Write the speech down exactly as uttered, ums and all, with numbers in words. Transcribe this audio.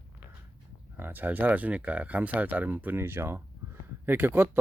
아, 잘 자라주니까 감사할 따름 뿐이죠. 이렇게 꽃도.